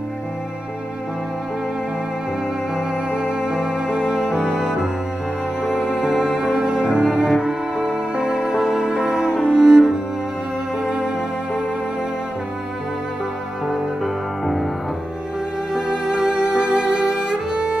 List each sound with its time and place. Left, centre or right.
3.1 s music: centre
14.0 s music: centre
15.7 s music: centre